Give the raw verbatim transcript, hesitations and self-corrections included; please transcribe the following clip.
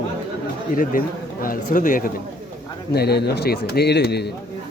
এটা দিন আর ছোটো দিকে একটা দিন। না, এটা নষ্ট হয়ে গেছে, এটা দিন, এটা দিন।